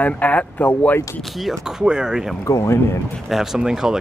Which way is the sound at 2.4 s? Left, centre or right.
Left.